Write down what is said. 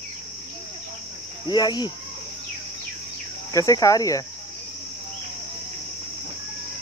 ये आ गई, कैसे खा रही है?